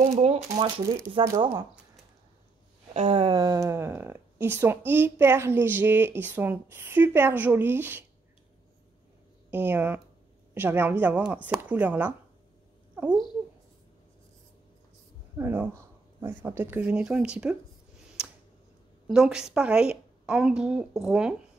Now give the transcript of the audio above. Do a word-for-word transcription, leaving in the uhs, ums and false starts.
Bonbons, moi je les adore. Euh, ils sont hyper légers, ils sont super jolis. Et euh, j'avais envie d'avoir cette couleur-là. Alors, ouais, il faudra peut-être que je nettoie un petit peu. Donc, c'est pareil, embout rond.